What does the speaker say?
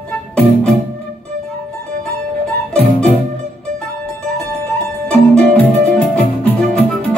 (no speech)